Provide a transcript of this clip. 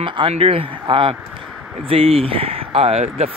Under the